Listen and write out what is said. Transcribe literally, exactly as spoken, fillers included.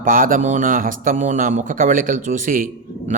పాదము, నా హస్తము, నా ముఖ కవళికలు చూసి.